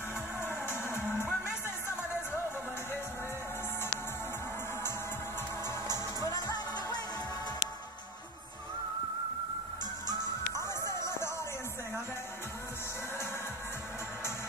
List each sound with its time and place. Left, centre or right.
0.4 s music: left
6.4 s music: left
11.1 s music: left